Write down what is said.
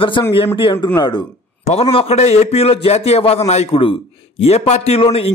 నిదర్శనం ఏమిటి అంటున్నాడు. పవన్ ఒక్కడే ఏపీలో జాతీయవాద నాయకుడు. ఏ పార్టీలోనూ.